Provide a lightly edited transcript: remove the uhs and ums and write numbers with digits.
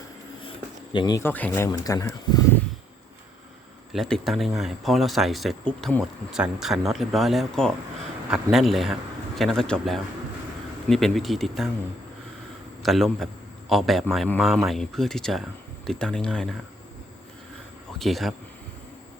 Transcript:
อย่างนี้ก็แข็งแรงเหมือนกันฮะ และติดตั้งได้ง่าย พอเราใส่เสร็จปุ๊บทั้งหมดสันขันน็อตเรียบร้อยแล้วก็อัดแน่นเลยฮะ แค่นั้นก็จบแล้ว นี่เป็นวิธีติดตั้ง กันล้มแบบออกแบบใหม่มาใหม่เพื่อที่จะติดตั้งได้ง่ายนะฮะ โอเคครับ